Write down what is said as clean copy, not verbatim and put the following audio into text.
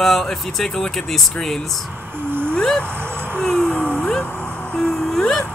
Well, if you take a look at these screens,